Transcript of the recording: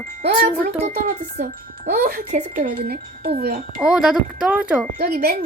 친구 어, 블록 또 떨어졌어. 어, 계속 떨어지네. 어, 뭐야. 어, 나도 떨어져. 저기 맨.